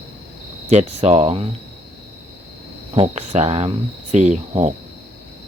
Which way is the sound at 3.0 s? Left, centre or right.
Right.